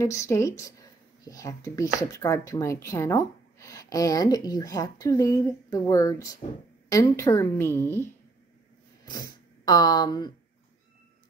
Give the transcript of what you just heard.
States. You have to be subscribed to my channel, and you have to leave the words "enter me"